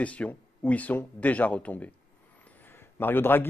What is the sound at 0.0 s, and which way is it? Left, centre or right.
A man's voice, left.